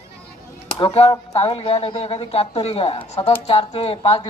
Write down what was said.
डोक्यावर टावेल घ्या, नाही तर एखादी कॅप तरी घ्या. सतत 4 ते 5.